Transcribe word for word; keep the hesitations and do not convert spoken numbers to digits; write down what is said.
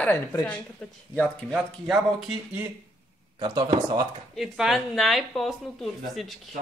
Аре, не пречи. Сянката ти. Ядки, мятки, ябълки и картофена салатка. И това е най-постното от Да. всички.